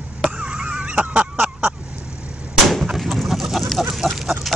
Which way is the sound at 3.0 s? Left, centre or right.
Centre.